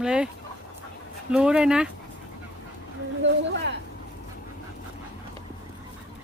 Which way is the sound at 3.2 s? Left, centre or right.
Right.